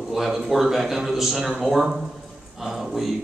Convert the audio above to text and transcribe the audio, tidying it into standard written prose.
We'll have the quarterback under the center more. We